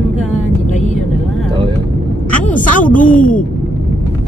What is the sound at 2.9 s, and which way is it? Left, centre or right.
Speech, left.